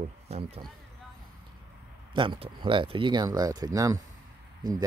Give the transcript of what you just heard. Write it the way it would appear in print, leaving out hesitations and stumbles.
Nem tudom. Nem tudom. Lehet, hogy igen, lehet, hogy nem. Mindegy.